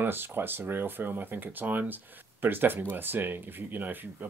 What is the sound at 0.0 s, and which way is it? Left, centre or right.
Speech, right.